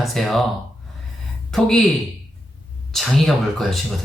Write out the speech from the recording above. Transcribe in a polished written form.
하세요. 토기 장이가 뭘까요, 친구들?